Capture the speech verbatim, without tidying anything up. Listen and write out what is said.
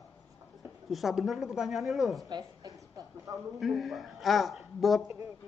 Susah bener lu pertanyaannya lu. SpaceX, Pak. A. Bob.